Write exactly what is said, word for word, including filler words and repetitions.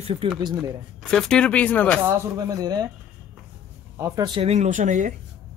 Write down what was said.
Fifty rupees में दे रहे हैं। फिफ्टी रुपीज़ में बस। पचास रुपये में दे रहे हैं। After shaving lotion है ये।